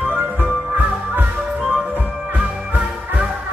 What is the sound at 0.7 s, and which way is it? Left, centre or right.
Music, right.